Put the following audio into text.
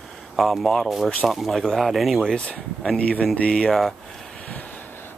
model or something like that anyways. And even the